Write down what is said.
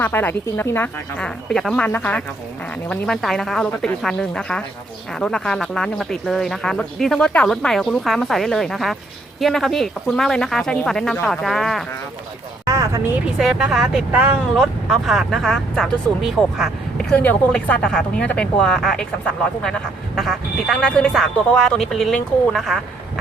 มาไปหลายจริงๆนะพี่นะ ใช่ครับผม ประหยัดน้ำมันนะคะ ใช่ครับผม ในวันนี้มั่นใจนะคะเอารถมาติดอีกคันหนึ่งนะคะ ใช่ครับผม รถราคาหลักล้านยังมาติดเลยนะคะรถดีทั้งรถเก่ารถใหม่ของคุณลูกค้ามาใส่ได้เลยนะคะเยี่ยมไหมคะพี่ขอบคุณมากเลยนะคะใช้ดีฝากแนะนำต่อจ้า ครับ คันนี้พีเซฟนะคะ ติดตั้งรถเอาผาดนะคะ 3.0 V6 ค่ะ เป็นเครื่องเดียวกับพวก Lexus อะค่ะ ตรงนี้น่าจะเป็นตัว RX 3300 พวกนั้นนะคะ ติดตั้งหน้าเครื่องได้ 3 ตัวเพราะว่าตัวนี้เป็นลิ้นเร่งคู่นะคะ